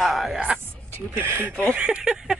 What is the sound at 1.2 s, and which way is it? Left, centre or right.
Speech, right.